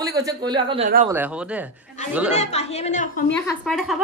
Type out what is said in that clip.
বুলি কৈছে, কৈলো আকৌ নাযাওঁ বোলে, হ'ব দে। পাহিয়ে মানে অসমীয়া সাজপাৰ দেখাব।